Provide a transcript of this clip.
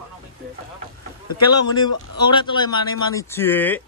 Oke lo ngene ora to mane-mane jek.